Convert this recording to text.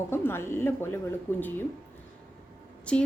മുഖം നല്ലപോലെ വെളുക്കുകയും ചെയ്യും.